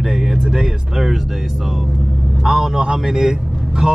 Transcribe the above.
And today is Thursday, so I don't know how many cars.